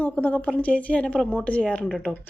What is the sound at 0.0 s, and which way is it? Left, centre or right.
Speech, left.